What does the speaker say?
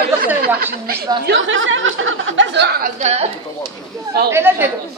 Sən yaxşıymışsan. Yox, sən. Elə dedim.